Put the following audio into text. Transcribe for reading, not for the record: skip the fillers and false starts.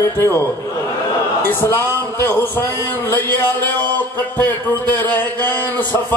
ٻیٹھے ہو؟ اسلام تے حسین لیے آلیو کٹھے ٹردے رہ ڳئن، سفر۔